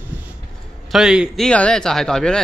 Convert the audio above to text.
佢呢個咧就係代表咧。